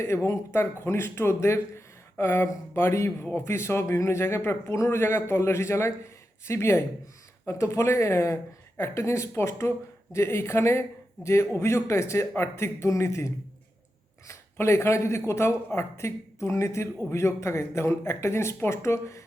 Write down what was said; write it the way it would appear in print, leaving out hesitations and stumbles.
এবং তার ঘনিষ্ঠদের বাড়ি, অফিস সহ বিভিন্ন জায়গায় প্রায় 15 জায়গায় তল্লাশি চালায় সিবিআই। তো ফলে একটা জিনিস স্পষ্ট যে এইখানে যে অভিযোগটা এসেছে আর্থিক দুর্নীতি, ফলে এখানে যদি কোথাও আর্থিক দুর্নীতির অভিযোগ থাকে, দেখুন একটা জিনিস স্পষ্ট।